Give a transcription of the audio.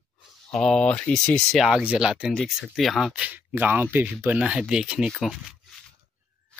और इसी से आग जलाते हैं। देख सकते हो यहाँ गांव पे भी बना है देखने को।